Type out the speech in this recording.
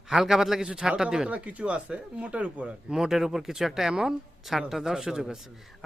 হালকা পাতলা কিছু ছাড়টা দিবেন? হালকা পাতলা কিছু আছে মোটের উপর আর কি। মোটের উপর কিছু একটা এমন ছাড়টা দেওয়ার সুযোগ আছে।